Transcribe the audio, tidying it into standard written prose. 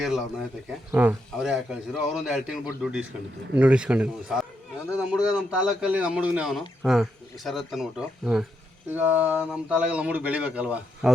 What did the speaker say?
ಇರಲ್ಲ ಅವ್ರ ಮನೆ ತಕ್ಕೆ. ಅವರೇ ಹಾಕಿ ಕಳಿಸಿದ್ರು. ಅವರೊಂದು 2 ತಿಂಗಳು ಬಿಟ್ಟು ದುಡ್ಡು ಇಸ್ಕೊಂಡಿದ್ರು. ನುಡಿಸ್ಕೊಂಡು. ಅಂದ್ರೆ ನಮ್ಮ ಹುಡುಗ ನಮ್ಮ ತಾಲೂಕಲ್ಲಿ ನಮ್ಮ ಹುಡುಗನೇ ಅವನು. ಶರತ್ ಅಂದ್ಬಿಟ್ಟು. ಈಗ ನಮ್ಮ ತಾಲೂಕಲ್ಲಿ ನಮ್ಮ ಹುಡುಗ ಬೆಳಿಬೇಕಲ್ವಾ?